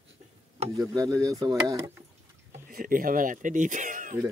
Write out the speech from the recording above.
నువ్వు చెప్పినట్లు చేస్తామయ్యా. ఏమన్నా నీ.